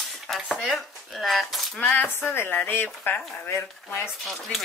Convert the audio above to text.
Hacer la masa de la arepa. A ver, maestro, dime.